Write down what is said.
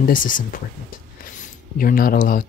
And this is important. You're not allowed.